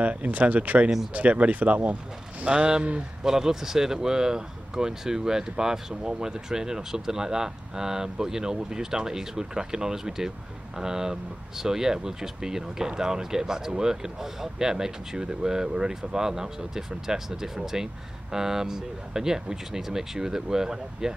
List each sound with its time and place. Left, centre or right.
0.0 s speech: right
2.4 s speech: right
3.3 s speech: centre